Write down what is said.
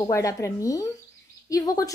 Vou guardar pra mim e vou continuar.